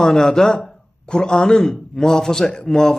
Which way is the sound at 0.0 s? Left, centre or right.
Centre.